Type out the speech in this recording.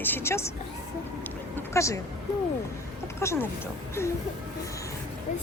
Сейчас? Ну, покажи. Ну, покажи на відео.